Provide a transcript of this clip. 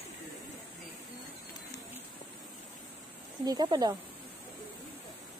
Sige ka pa daw.